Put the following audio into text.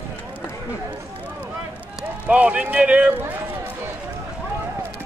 Ball didn't get here.